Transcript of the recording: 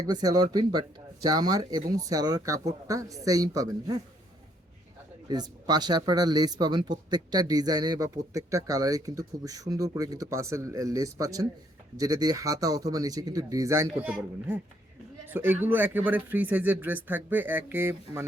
থাকবে salwar print, but জামার এবং সালোয়ার কাপড়টা সেম পাবেন। হ্যাঁ, পাশে আপনারা লেস পাবেন প্রত্যেকটা ডিজাইনে বা প্রত্যেকটা কালারে কিন্তু খুব সুন্দর করে কিন্তু পাশে লেস পাচ্ছেন, যেটা দিয়ে হাতা অথবা নিচে কিন্তু ডিজাইন করতে পারবেন। হ্যাঁ, সো এগুলো একেবারে ফ্রি সাইজের ড্রেস থাকবে, একে মানে।